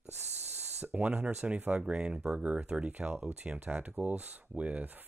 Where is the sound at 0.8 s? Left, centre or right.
Right.